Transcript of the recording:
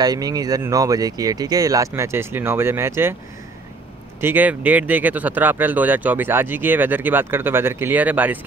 Timing इधर 9 बजे की है, ठीक है। ये लास्ट मैच है इसलिए 9 बजे मैच है, ठीक है। डेट देखें तो 17 अप्रैल 2024 आज ही की है। वेदर की बात करें तो वेदर क्लियर है, बारिश।